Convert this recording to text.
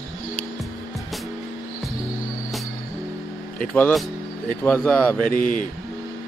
It was a very